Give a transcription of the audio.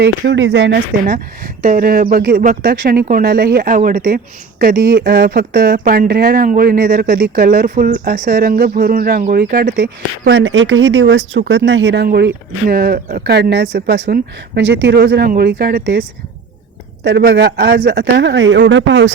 रेखीव डिझाईन असते ना, तर बघता क्षणी कोणालाही आवडते. कधी फक्त पांढऱ्या रांगोळीने तर कधी कलरफुल असं रंग भरून रांगोळी काढते, पण एकही दिवस चुकत नाही रांगोळी काढण्यापासून, म्हणजे ती रोज रांगोळी काढतेच. तर बघा, आज आता एवढं पाऊस.